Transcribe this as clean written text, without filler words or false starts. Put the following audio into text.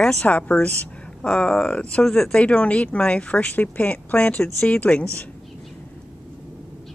Grasshoppers so that they don't eat my freshly planted seedlings.